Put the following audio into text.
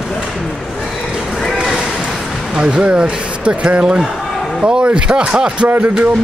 Isaiah stick handling. Oh, he tried to do a